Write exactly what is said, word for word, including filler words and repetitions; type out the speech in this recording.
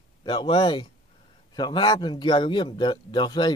That way, something happens, you gotta go get them. They'll say.